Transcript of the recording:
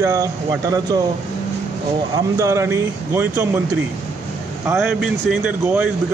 वाठाराचो आमदार आनी गोंयचो मंत्री. I have been saying that Goa is.